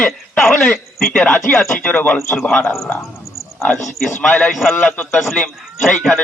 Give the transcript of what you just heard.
তাহলে দিতে রাজি আছি। জোরে বলেন সুবহানাল্লাহ। আজ ইসমাইল আলাইহিস সালাতু তাসলিম সেইখানে।